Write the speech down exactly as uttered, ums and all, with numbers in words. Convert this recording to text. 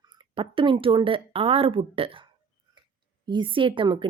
പത്ത് മിനിറ്റ് കൊണ്ട് ആറ് പുട്ട് ഈസി ആയിട്ട് നമുക്ക്.